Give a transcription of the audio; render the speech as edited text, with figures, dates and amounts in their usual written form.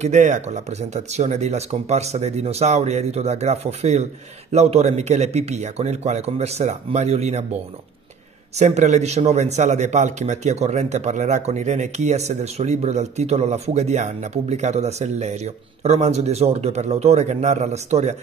Orchidea, con la presentazione di La scomparsa dei dinosauri, edito da Grafo Phil, l'autore Michele Pipia, con il quale converserà Mariolina Bono. Sempre alle 19 in Sala dei Palchi Mattia Corrente parlerà con Irene Chias del suo libro dal titolo La fuga di Anna, pubblicato da Sellerio, romanzo di esordio per l'autore che narra la storia